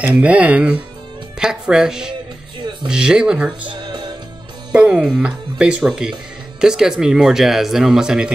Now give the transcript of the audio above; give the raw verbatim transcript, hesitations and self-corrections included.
And then, pack fresh, Jalen Hurts. Boom, base rookie. This gets me more jazzed than almost anything.